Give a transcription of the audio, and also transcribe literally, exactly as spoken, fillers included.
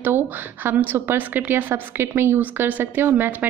तो हम सुपरस्क्रिप्ट या सबस्क्रिप्ट में यूज़ कर सकते हैं और मैथमेटिक्स।